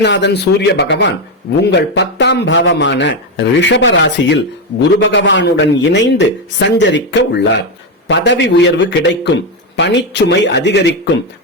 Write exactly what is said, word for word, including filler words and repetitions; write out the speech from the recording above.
நாதன் சூரிய பகவான் உங்கள் பத்தாம் பாவமான ரிஷப ராசியில் குரு பகவானுடன் இணைந்து சஞ்சரிக்க உள்ளார். பதவி உயர்வு கிடைக்கும். பணிச்சுமை அதிகரிக்கும்.